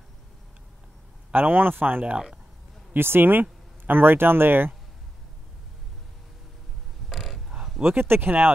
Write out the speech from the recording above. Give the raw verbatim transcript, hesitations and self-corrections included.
I don't want to find out. You see me? I'm right down there. Look at the canal.